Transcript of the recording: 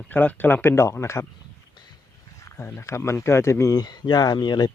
กำลังเป็นดอกนะครับ นะครับ มันก็จะมีหญ้ามีอะไร